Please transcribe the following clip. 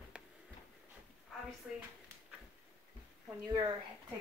Obviously, when you are taking